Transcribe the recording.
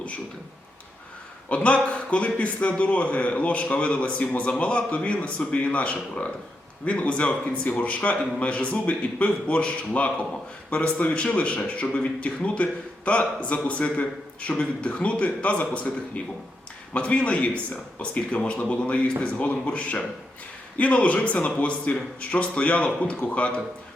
Чути. Однак, коли після дороги ложка видалась йому замала, то він собі іначе порадив. Він узяв в кінці горшка і межи зуби і пив борщ лакомо, перестаючи лише, щоби віддихнути та закусити хлібом. Матвій наївся, оскільки можна було наїстись голим борщем, і наложився на постіль, що стояла в кутику хати.